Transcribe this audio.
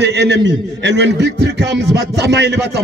The enemy. And when victory comes, ba tsamaye le ba.